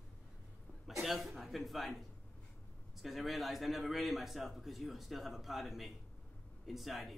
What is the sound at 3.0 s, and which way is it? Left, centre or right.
A man's voice, centre.